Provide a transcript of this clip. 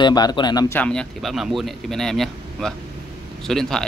Em bán con này 500 nhé, thì bác nào mua cho bên em nhé. Vâng. Số điện thoại.